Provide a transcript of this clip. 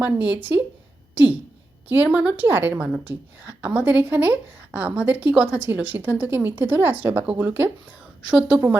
মান নিয়েছি টি, কিউ এর মানও টি, আর এর মানও টি। আমাদের এখানে আমাদের কি কথা ছিল? সিদ্ধান্তকে মিথ্যে ধরে আশ্রয় বাক্যগুলোকে সত্য প্রমাণ।